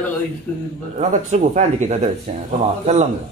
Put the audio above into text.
让他吃口饭，你给他点钱是吧？太冷了。